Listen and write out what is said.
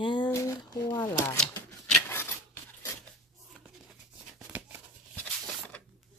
And voila.